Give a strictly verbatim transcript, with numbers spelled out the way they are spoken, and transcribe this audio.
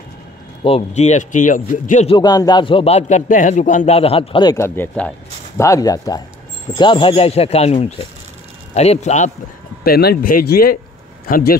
वो G S T, जिस दुकानदार से वो बात करते हैं दुकानदार हाथ खड़े कर देता है, भाग जाता है। तो क्या फ़ायदा ऐसे कानून से? अरे आप पेमेंट भेजिए, हम जिस।